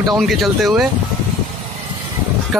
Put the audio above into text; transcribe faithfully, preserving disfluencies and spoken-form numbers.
Down के चलते हुए।